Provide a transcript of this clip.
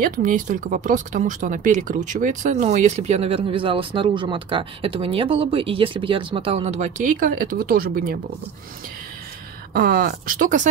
Нет, у меня есть только вопрос к тому, что она перекручивается, но если бы я, наверное, вязала снаружи мотка, этого не было бы, и если бы я размотала на два кейка, этого тоже бы не было бы. Что касается